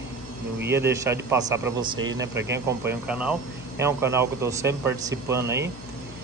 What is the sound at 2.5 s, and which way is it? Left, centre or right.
Speech, centre.